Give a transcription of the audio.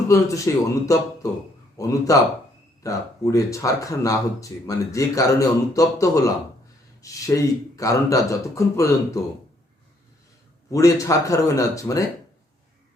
পর্যন্ত সেই অনুতাপটা পুড়ে ছারখার না হচ্ছে, মানে যে কারণে অনুতপ্ত হলাম সেই কারণটা যতক্ষণ পর্যন্ত পুড়ে ছারখার হয়ে না যাচ্ছে, মানে।